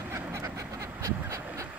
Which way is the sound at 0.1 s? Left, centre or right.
Right.